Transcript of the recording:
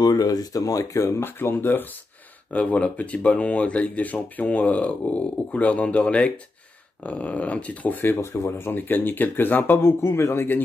Justement avec Mark Landers. Voilà, petit ballon de la Ligue des Champions aux couleurs d'Anderlecht. Un petit trophée parce que voilà, j'en ai gagné quelques-uns, pas beaucoup, mais j'en ai gagné.